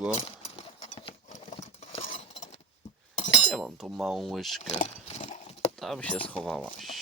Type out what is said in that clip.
Ja mam tą małą łyżkę. Tam się schowałaś.